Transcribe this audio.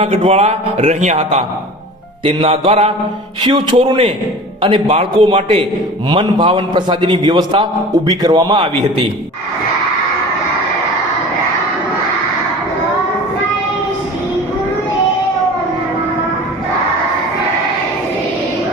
જુનાગઢવાળા રહ્યા હતા. તેમના દ્વારા શિવ છોરુને અને બાળકો માટે મન ભાવન પ્રસાદીની વ્યવસ્થા ઊભી કરવામાં આવી હતી. તસ્મૈ શ્રી ગુરુદેવ નમઃ.